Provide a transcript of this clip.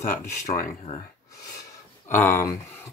Without destroying her.